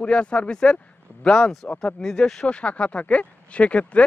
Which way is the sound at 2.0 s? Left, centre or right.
Centre.